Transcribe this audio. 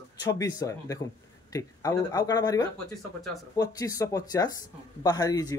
2600, ଦେଖୁନ୍। ଠିକ୍। ଆଉ କାଣା ବାହାରିବା? ଏଟା 2550ର। 2550 ବାହାରି ଯିବା।